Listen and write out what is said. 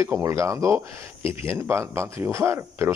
Comulgando, y bien, van a triunfar. Pero